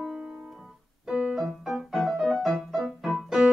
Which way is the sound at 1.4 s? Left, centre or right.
Centre.